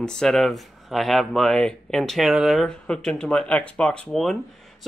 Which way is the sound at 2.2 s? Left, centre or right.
Centre.